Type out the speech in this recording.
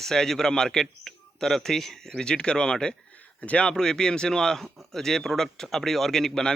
Sayajipura market તરફથી visit કરવા માટે, જ્યાં આપણું એપીએમસીનું આ જે પ્રોડક્ટ આપણી ઓર્ગેનિક બનાવી.